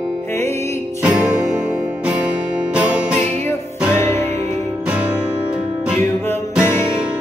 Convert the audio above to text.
Hey Jude, don't be afraid. You were made.